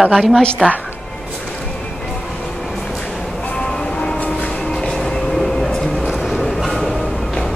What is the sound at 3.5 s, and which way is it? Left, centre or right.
Music, centre.